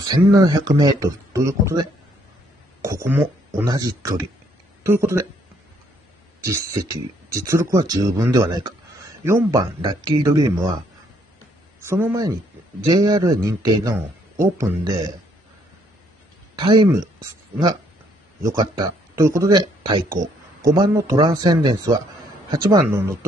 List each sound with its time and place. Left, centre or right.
0.0 s speech: centre
6.4 s speech: centre
11.8 s speech: centre
16.5 s speech: centre